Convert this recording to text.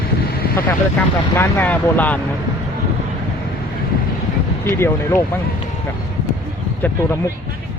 สถาปัตยกรรมแบบล้านนาโบราณครับ ที่เดียวในโลกมั้งแบบ จตุรมุข